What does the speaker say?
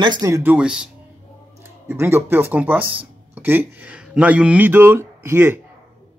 Next thing you do is you bring your pair of compass, okay? Now you needle here.